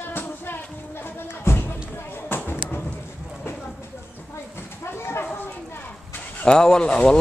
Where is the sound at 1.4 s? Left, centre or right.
Left.